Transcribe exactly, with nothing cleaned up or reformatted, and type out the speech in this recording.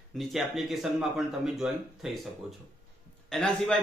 નીચે એપ્લિકેશનમાં પણ તમે જોઈન થઈ શકો છો. એના સિવાય.